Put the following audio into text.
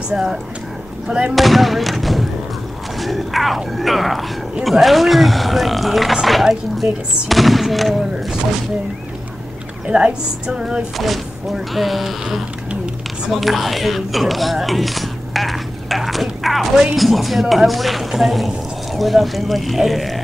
Out, but I might not record it. Because I only record games that I can make a series on or something. And I just don't really feel like Fortnite would be something fitting for that. Like, my YouTube channel, I want it to kind of be split up in like